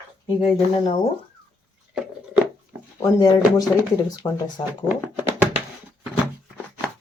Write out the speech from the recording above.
ಈಗ ಇದನ್ನು ನಾವು ಒಂದು 2-3 ಸರಿ ತಿರುಗಿಸ್ಕೊಂಡ್ರೆ ಸಾಕು.